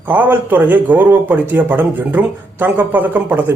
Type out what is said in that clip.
காவல்துறையை கௌரவப்படுத்திய படம் என்றும் தங்கப்பதக்கம் படத்தை